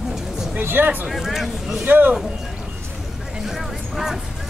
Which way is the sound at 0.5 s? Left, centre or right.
Right.